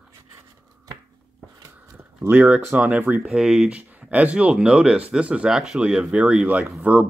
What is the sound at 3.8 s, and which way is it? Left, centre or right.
Speech, centre.